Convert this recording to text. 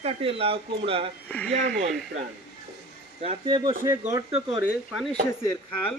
কাটে লাউ কুমড়া দিয়া মন প্রাণ। রাতে বসে গর্ত করে পানি সেচের খাল।